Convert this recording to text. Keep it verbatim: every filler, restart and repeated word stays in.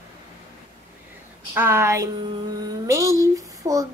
I may forget.